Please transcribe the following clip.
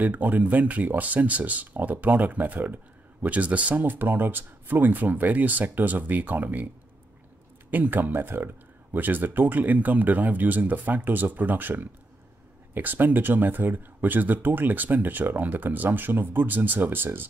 Or inventory or census or the product method, which is the sum of products flowing from various sectors of the economy. Income method, which is the total income derived using the factors of production. Expenditure method, which is the total expenditure on the consumption of goods and services.